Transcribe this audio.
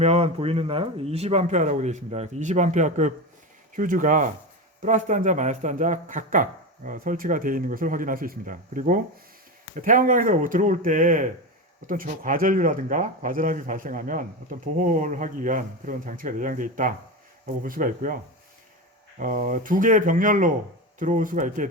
보이는나요? 20A라고 되어 있습니다. 그래서 20A급 휴즈가 플러스 단자, 마이너스 단자 각각 설치가 되어 있는 것을 확인할 수 있습니다. 그리고 태양광에서 들어올 때 어떤 과전류라든가 과전압이 발생하면 어떤 보호를 하기 위한 그런 장치가 내장되어 있다라고 볼 수가 있고요. 두 개의 병렬로 들어올 수가 있게.